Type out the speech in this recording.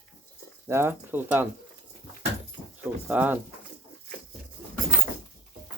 Да, Султан? Султан.